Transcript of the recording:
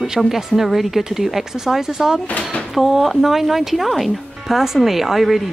Which I'm guessing are really good to do exercises on, for $9.99. Personally, I really